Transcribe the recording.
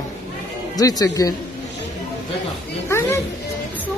Do it again.